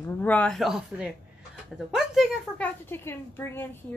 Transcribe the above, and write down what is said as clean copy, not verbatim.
Right off of there. The one thing I forgot to take and bring in here.